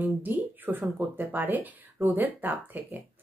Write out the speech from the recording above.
D শোষণ করতে পারে রোদের তাপ থেকে।